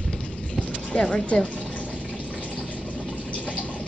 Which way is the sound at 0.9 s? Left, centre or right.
Left.